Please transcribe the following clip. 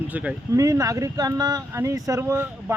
तुमचं काय? मी नागरिकांना आणि सर्व.